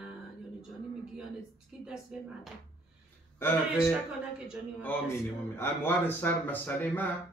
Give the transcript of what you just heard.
Yanî canî min giyanê kî dest vê merdê. Xwedê şeka neke canî we. Amîn, amîn. Em werin ser meselê me.